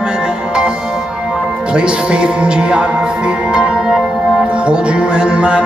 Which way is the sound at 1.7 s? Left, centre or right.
Right.